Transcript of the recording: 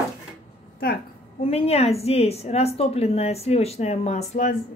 Так, у меня здесь растопленное сливочное масло.